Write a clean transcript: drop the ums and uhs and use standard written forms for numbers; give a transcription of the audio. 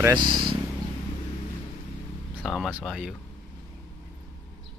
Press sama Mas Wahyu.